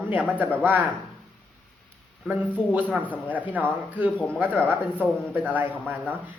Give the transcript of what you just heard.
เนี่ยมันจะแบบว่า มันฟูสม่ำเสมอนะพี่น้อง คือผมมันก็จะแบบว่าเป็นทรงเป็นอะไรของมันเนาะ